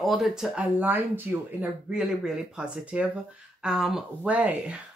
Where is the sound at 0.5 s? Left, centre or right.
Right.